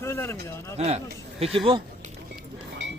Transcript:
Söylerim yani. He. Peki bu?